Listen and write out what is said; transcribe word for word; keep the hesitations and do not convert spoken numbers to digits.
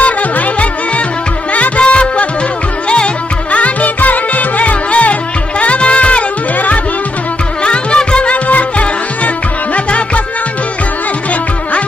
አይበጅም መተኮስ ነው እንጂ አንድ ቀን እንዲቀር ከባልንጀራ ፊት ለአንገት መቀርቀር መተኮስ ነው እንጂ።